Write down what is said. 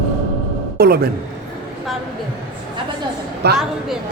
બોલો બેન. પારુલબેન. પારુલબેન.